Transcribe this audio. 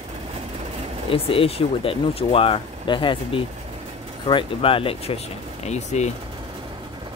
It's the issue with that neutral wire that has to be corrected by electrician. And you see,